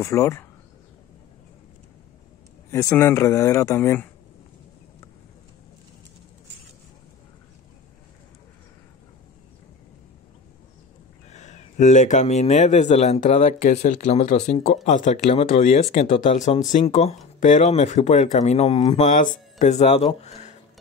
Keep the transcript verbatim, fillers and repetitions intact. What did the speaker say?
Flor. Es una enredadera también. Le caminé desde la entrada, que es el kilómetro cinco, hasta el kilómetro diez, que en total son cinco, pero me fui por el camino más pesado.